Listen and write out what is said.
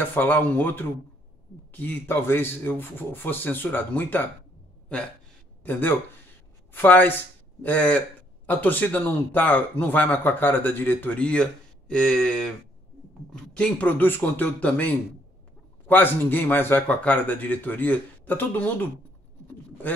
Falar um outro que talvez eu fosse censurado. Muita. Entendeu? Faz. A torcida não vai mais com a cara da diretoria. Quem produz conteúdo também, quase ninguém mais vai com a cara da diretoria. Tá todo mundo.